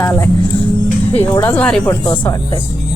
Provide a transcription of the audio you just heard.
आलाय, एवढाच भारी पडतो असं वाटतंय.